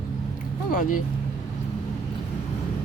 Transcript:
อร่อยดี